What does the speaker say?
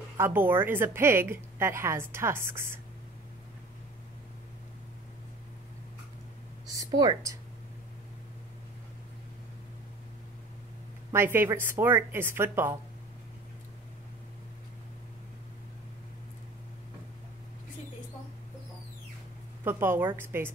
A boar is a pig that has tusks. Sport. My favorite sport is football. You say baseball? Football. Football works, baseball.